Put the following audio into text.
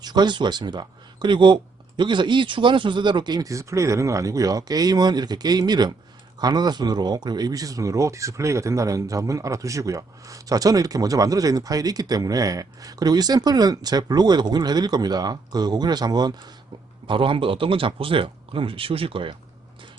추가하실 수가 있습니다. 그리고 여기서 이 추가하는 순서대로 게임이 디스플레이 되는 건 아니고요. 게임은 이렇게 게임 이름, 가나다 순으로 그리고 ABC 순으로 디스플레이가 된다는 점은 알아두시고요. 자, 저는 이렇게 먼저 만들어져 있는 파일이 있기 때문에, 그리고 이 샘플은 제 블로그에도 공유를 해드릴 겁니다. 그 공유를 해서 한번 바로 한번 어떤 건지 한번 보세요. 그러면 쉬우실 거예요.